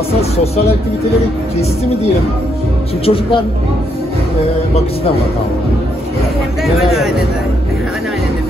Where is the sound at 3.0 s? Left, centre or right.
Left.